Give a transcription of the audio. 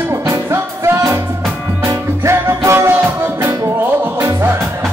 Sometimes you can't afford all the people all of the time.